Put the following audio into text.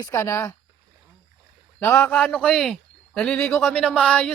Ka na. Nakakaano ka eh. Naliligo kami na maayos.